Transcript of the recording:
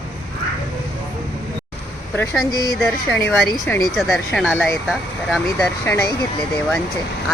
प्रशांतजी दर शनिवारी शनीच्या दर्शनाला येतात, तर आम्ही दर्शनही घेतले देवांचे.